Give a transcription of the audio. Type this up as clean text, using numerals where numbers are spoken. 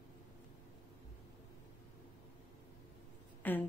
And